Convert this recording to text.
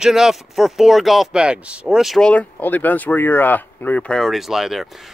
Enough for 4 golf bags or a stroller. All depends where your priorities lie there.